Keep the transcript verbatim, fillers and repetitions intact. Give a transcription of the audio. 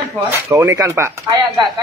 Bos. Keunikan, Pak. Kayak enggak.